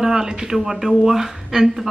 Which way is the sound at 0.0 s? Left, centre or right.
Centre.